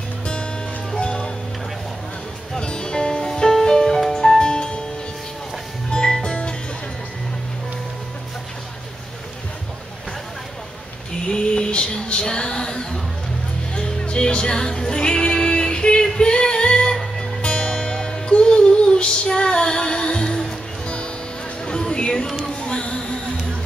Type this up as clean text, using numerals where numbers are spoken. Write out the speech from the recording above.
一声响，即将离别故乡，不由吗？